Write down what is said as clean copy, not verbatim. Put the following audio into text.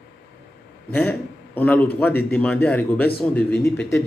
Mais on a le droit de demander à Rigobert Song de venir peut-être.